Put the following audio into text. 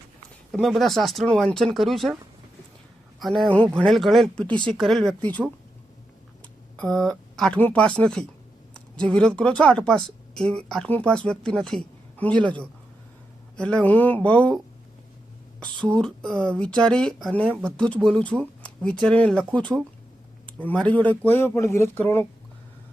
મેં બધા શાસ્ત્રોનું વાંચન કર્યું છે અને હું ભણેલ ગણેલ, પીટીસી કરેલ વ્યક્તિ છું. આઠમું પાસ નથી. જે વિરોધ કરો છો 8 પાસ, એ આઠમું પાસ વ્યક્તિ નથી, સમજી લેજો. એટલે હું બહુ સૂર વિચારી અને બધું જ બોલું છું, વિચારીને લખું છું. મારી જોડે કોઈ પણ વિરોધ કરવાનો.